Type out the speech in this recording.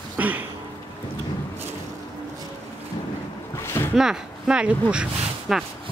На, на, лягуш, на.